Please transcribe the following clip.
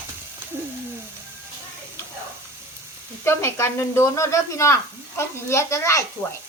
จมให้กันโดนๆเนาะเด้อพี่น้องก็สิเลียจะไล่ถ้วย